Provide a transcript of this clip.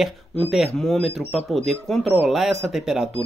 Um termômetro para poder controlar essa temperatura.